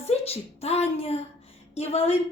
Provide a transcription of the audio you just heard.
Читання і Валентин.